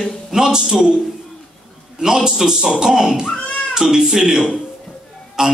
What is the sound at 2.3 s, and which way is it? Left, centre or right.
A man's voice, centre.